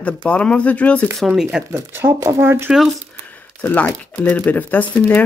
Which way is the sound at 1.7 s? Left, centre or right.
Right.